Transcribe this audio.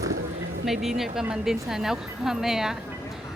May dinner pa man din sana ako mamaya.